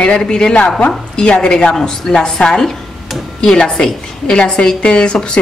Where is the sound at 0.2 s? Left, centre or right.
Centre.